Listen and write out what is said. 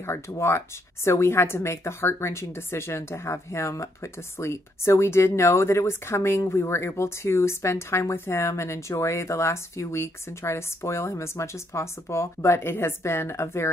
hard to watch. So we had to make the heart-wrenching decision to have him put to sleep. So we did know that it was coming. We were able to spend time with him and enjoy the last few weeks and try to spoil him as much as possible. But it has been a very